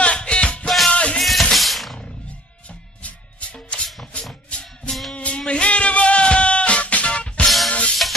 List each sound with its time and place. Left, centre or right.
0.0 s music: left
1.2 s music: centre
3.5 s music: centre
5.1 s music: left
7.4 s music: centre